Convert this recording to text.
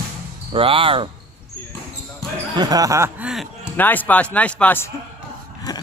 Rar. Nice pass, nice pass.